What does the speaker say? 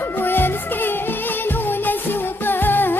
بويا مسكين وناسي وطاه.